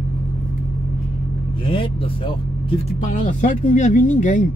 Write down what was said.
Gente do céu, tive que parar na sorte que não ia vir ninguém.